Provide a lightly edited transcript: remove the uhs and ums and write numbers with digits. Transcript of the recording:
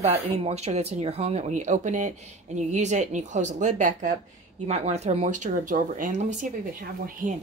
About any moisture that's in your home that when you open it and you use it and you close the lid back up, you might want to throw a moisture absorber in. Let me see if I even have one handy.